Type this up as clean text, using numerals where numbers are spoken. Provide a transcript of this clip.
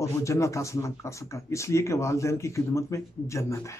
और वो जन्नत हासिल न कर सका, इसलिए कि वालिदैन की खिदमत में जन्नत है।